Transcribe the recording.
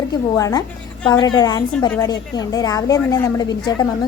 പോവാണ്. അപ്പോൾ അവരുടെ ഡാൻസും പരിപാടിയൊക്കെ ഉണ്ട്. രാവിലെ തന്നെ നമ്മുടെ ബിനുചേട്ടൻ വന്നു.